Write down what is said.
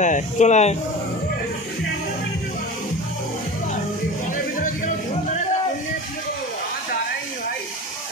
হ্যাঁ, চলে আয়।